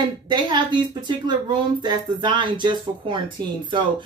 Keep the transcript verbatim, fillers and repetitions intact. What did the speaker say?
And they have these particular rooms that's designed just for quarantine. So